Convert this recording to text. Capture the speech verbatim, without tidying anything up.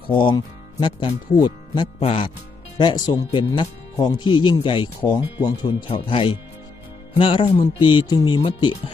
ครอง นักการทูต นักปราชญ์และทรงเป็นนักปกครองที่ยิ่งใหญ่ของปวงชนชาวไทย คณะรัฐมนตรีจึงมีมติ